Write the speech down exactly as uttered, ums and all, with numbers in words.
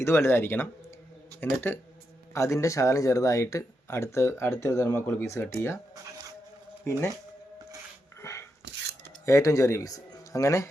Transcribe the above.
ഇത് വലുതായിരിക്കണം. എന്നിട്ട് അതിന്റെ ശകലം ചെറുതായിട്ട് അടുത്ത അടുത്തൊരു thermocol piece cut ചെയ്യുക. പിന്നെ ഏറ്റവും ചെറിയ പീസ്. അങ്ങനെ.